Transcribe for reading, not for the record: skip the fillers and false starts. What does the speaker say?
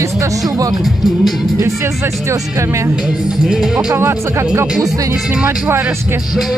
300 шубок. И все с застежками. Упаковаться как капуста и не снимать варежки.